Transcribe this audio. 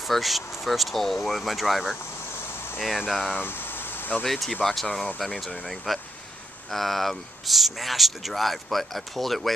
First hole with my driver, and elevated tee box. I don't know if that means anything, but smashed the drive. But I pulled it way.